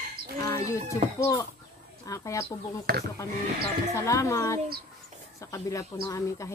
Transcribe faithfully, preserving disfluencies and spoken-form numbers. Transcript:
ah, YouTube po. Ah, kaya po buong puso kami nagpapasalamat sa kabila po ng aming kahirapan.